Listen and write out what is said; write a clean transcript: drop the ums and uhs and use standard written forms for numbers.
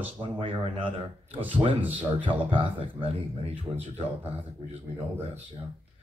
One way or another. Well, twins are telepathic. Many, many twins are telepathic. We know this, yeah.